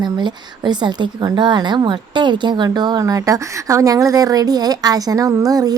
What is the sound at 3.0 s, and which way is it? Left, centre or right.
A woman's voice, right.